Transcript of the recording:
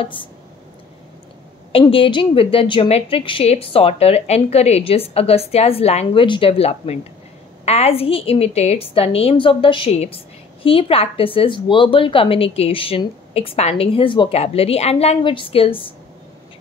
Engaging with the geometric shape sorter encourages Agastya's language development. As he imitates the names of the shapes, he practices verbal communication, expanding his vocabulary and language skills.